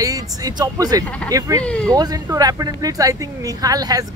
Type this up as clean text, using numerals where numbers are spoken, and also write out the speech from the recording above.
It's opposite. If it goes into rapid and blitz, I think Nihal has